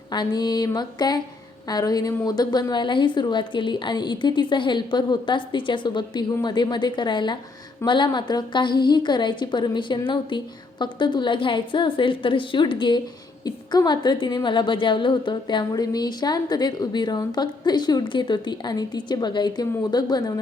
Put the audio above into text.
आणि मग काय, आरोहीने मोदक बनवायलाही सुरुवात केली आणि इथे तिचा हेल्पर होताच तिच्यासोबत पिहू मध्ये मध्ये करायला. मला मात्र काहीही करायची परमिशन नव्हती. फक्त तुला घ्यायचं असेल तर शूट घे, इतकं मात्र तिने मला बजावलं होतं. त्यामुळे मी शांततेत उभी राहून फक्त शूट घेत होती. आणि तिचे बघा इथे मोदक बनवणं.